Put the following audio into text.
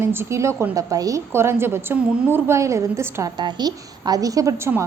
15 kilo கொண்ட by குறைஞ்சபட்சம் 300 ரூபாயிலிருந்து ஸ்டார்ட் ஆகி அதிகபட்சமாக.